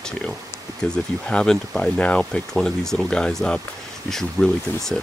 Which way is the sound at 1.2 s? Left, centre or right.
Centre.